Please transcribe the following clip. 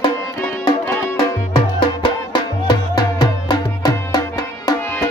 (no speech)